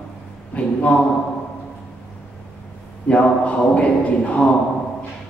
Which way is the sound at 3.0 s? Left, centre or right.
Left.